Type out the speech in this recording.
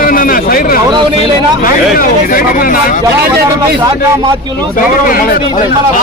గౌరవనీయులైన ఆంధ్రప్రదేశ్ ప్రభుత్వ జలవనరుల శాఖ మాత్యులు గౌరవ శ్రీ నిమ్మల.